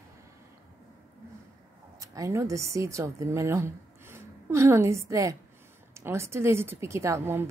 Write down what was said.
I know the seeds of the melon is there. I was too lazy to pick it out one.